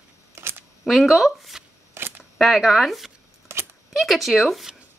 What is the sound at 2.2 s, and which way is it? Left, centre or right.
Speech, centre.